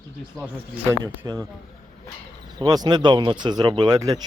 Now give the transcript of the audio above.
Туди слажувати. Санюча. У вас недавно це зробили, а для